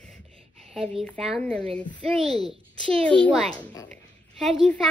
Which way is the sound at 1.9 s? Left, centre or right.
Centre.